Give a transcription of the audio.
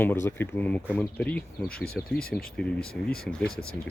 Номер в закріпленому коментарі 068 488 10 70.